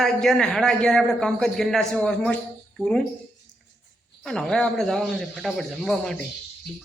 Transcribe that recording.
11 ને 11:30 આપણે કામકાજ કરી નાખશું ઓલમોસ્ટ પૂરું. અને હવે આપણે જવાનું છે ફટાફટ જમવા માટે.